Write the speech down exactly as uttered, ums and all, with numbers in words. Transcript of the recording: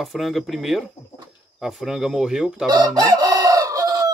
A franga primeiro. A franga morreu, que estava no ninho.